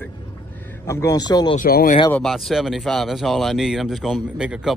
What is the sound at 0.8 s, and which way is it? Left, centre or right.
Speech, centre.